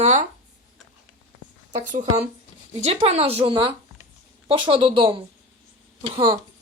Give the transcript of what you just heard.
Tak, słucham. Gdzie pana żona? Poszła do domu. Aha.